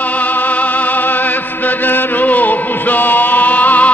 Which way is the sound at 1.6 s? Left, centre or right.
Left.